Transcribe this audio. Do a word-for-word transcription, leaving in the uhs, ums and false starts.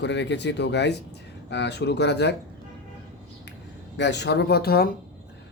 করে রেখেছি। তো গাইজ, শুরু করা যাক। গাইজ, সর্বপ্রথম।